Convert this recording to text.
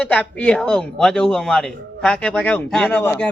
તાપી હવે ઊંઘવા જવું અમારે. થાકે પાકે ઊંઘીએ ને હવે.